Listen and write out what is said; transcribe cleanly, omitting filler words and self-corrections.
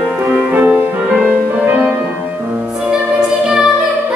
Si le petit gars.